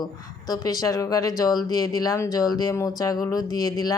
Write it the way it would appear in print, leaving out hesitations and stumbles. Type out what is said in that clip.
তো প্রেশার কুকারে জল দিয়ে দিলাম, জল দিয়ে মোচাগুলো দিয়ে দিলাম।